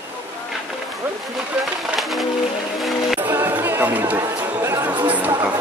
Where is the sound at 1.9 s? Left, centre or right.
Centre.